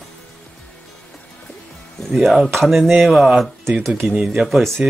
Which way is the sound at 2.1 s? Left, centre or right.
Centre.